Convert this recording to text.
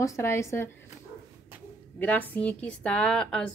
Mostrar essa gracinha que está as